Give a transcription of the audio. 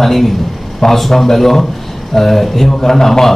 තනියම ඉන්නවා. පහසුකම් බැලුවම එහෙම කරන්න අමාරුයි.